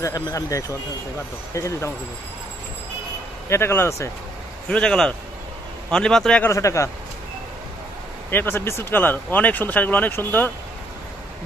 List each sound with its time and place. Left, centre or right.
0.0 s speech: left
3.4 s speech: left
4.6 s a man's voice: centre
6.5 s speech: left
8.3 s speech: left